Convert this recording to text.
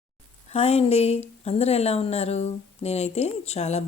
Hi అండి, అందరూ ఎలా ఉన్నారు? నేనైతే చాలా